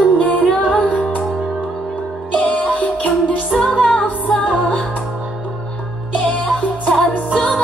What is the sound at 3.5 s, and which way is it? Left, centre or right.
Music, centre.